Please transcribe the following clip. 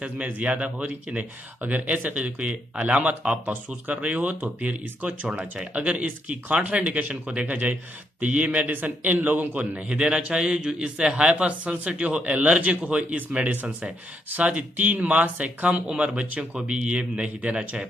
में ज़्यादा हो रही कि नहीं। अगर ऐसे कोई अलामत आप महसूस कर रहे हो तो फिर इसको छोड़ना चाहिए। अगर इसकी कॉन्ट्राइंडिकेशन को देखा जाए तो ये मेडिसिन इन लोगों को नहीं देना चाहिए जो इससे हाइपर सेंसिटिव हो, एलर्जिक हो इस मेडिसिन से। साथ ही 3 माह से कम उम्र बच्चों को भी ये नहीं देना चाहिए।